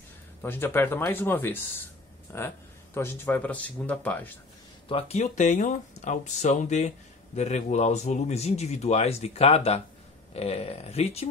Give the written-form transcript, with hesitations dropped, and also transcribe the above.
Então a gente aperta mais uma vez, né? Então a gente vai para a segunda página. Então aqui eu tenho a opção de regular os volumes individuais de cada ritmo.